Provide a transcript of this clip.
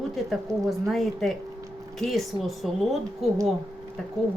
Бути такого, знаєте, кисло-солодкого, такого.